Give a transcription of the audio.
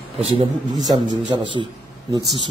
Paske nan poukisa m di nou sa, paske nou ti.